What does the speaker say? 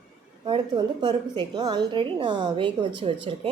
அடுத்து வந்து பருப்பு சேர்க்கலாம். ஆல்ரெடி நான் வேக வச்சு வச்சுருக்கேன்.